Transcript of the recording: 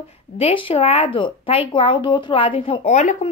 Deste lado, tá igual do outro lado, então olha como